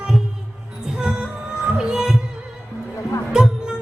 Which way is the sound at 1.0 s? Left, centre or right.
Centre.